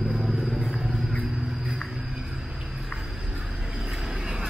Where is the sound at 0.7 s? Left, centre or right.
Centre.